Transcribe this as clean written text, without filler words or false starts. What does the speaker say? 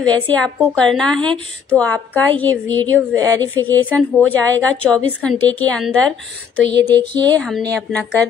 वैसे आपको करना है तो आपका ये वीडियो वेरिफिकेशन हो जाएगा 24 घंटे के अंदर। तो ये देखिए हमने अपना कर।